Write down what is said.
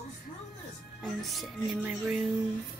I'm sitting in my room.